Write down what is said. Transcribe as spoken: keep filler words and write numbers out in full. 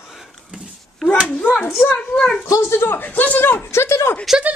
Run, run, run, run! Close the door! Close the door! Shut the door! Shut the